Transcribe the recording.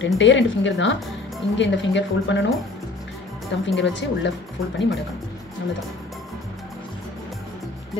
ரெண்டே ரெண்டு ஃபிங்கர் தான். இங்கே இந்த ஃபிங்கர் ஃபோல்ட் பண்ணணும், தம் ஃபிங்கர் வச்சு உள்ளே ஃபோல்ட் பண்ணி மடக்கணும், அவ்வளோதான். இந்த